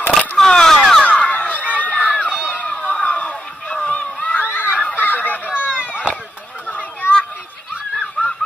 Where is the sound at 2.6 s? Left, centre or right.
Left.